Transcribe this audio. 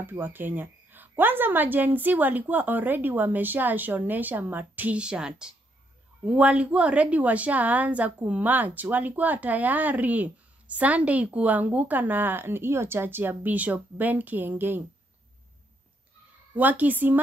Wa Kenya. Kwanza maGen Z walikuwa already wameshashonesha ma t-shirt, walikuwa already washaanza kumarch, walikuwa tayari Sunday kuanguka na hiyo church ya Bishop Ben Kiengei wakisimama.